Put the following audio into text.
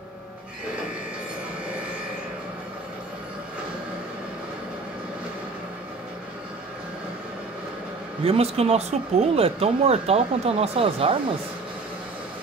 Vimos que o nosso pulo é tão mortal quanto as nossas armas.